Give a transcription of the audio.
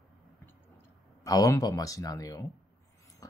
바완바 맛이 나네요.